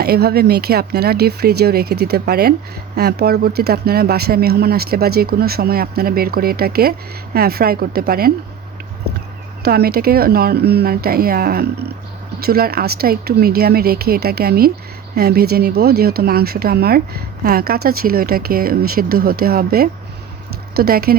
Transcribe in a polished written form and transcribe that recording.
এভাবে মেখে আপনারা ডিপ ফ্রিজেও রেখে দিতে পারেন। পরবর্তীতে আপনারা বাসায় মেহমান আসলে বা যে কোনো সময় আপনারা বের করে এটাকে ফ্রাই করতে পারেন। তো আমি এটাকে মানে চুলার আঁচটা একটু মিডিয়ামে রেখে এটাকে আমি ভেজে নিব। যেহেতু মাংসটা আমার কাঁচা ছিল, এটাকে সেদ্ধ হতে হবে। তো দেখেন।